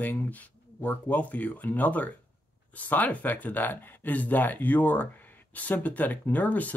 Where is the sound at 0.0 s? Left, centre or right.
Left.